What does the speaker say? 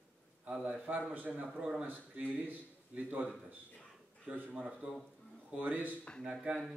Αλλά εφάρμοσε ένα πρόγραμμα σκληρής λιτότητας. Και όχι μόνο αυτό, χωρίς να κάνει